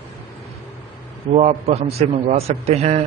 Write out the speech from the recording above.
वो आप हमसे मंगवा सकते हैं।